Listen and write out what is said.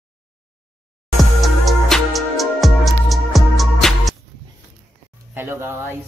Hello guys.